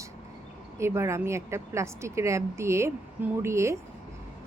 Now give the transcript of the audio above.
এবার আমি একটা প্লাস্টিক র্যাপ দিয়ে মুড়িয়ে।